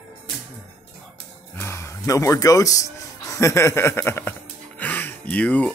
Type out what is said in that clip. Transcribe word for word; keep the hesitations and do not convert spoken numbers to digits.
No more goats? You